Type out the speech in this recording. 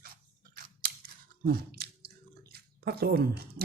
ผักชะอม